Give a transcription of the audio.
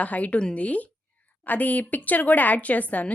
Height ఉంది. అది picture కూడా యాడ్ చేస్తాను.